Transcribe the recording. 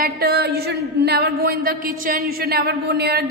That you should never go in the kitchen, you should never go near.